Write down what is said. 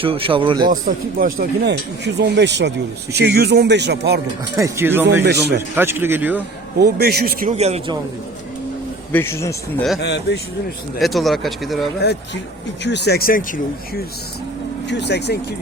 Şu Chevrolet. Baştakine 215 lira diyoruz. Şey 115 lira pardon. 215 115. Kaç kilo geliyor? O 500 kilo gelir canlı. 500'ün üstünde. He, 500'ün üstünde. Et olarak kaç gelir abi? Evet, 280 kilo, 200 280.